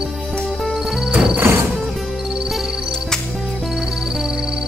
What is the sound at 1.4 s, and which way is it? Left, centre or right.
Music, right.